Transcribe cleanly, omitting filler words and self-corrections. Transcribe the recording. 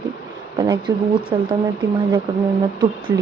पण ॲक्च्युली उचलताना ती माझ्याकडून ना तुटली.